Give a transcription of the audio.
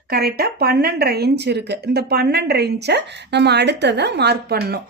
கரெக்டாக 12.5 இன்ச் இருக்குது. இந்த 12.5 இன்ச்சை நம்ம அடுத்ததாக மார்க் பண்ணணும்.